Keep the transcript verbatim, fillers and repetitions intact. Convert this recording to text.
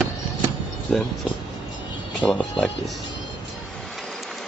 Then it will come out like this.